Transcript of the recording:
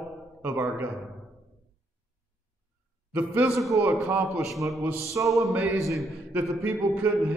Of our God. The physical accomplishment was so amazing that the people couldn't